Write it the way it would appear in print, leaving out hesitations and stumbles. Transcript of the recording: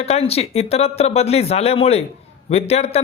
शिक्षकांची इतरत्र बदली झाल्यामुळे विद्यार्थ्यांना.